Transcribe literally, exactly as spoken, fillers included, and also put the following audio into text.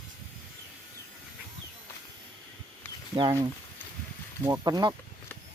อย่าง หมวกกันน็อก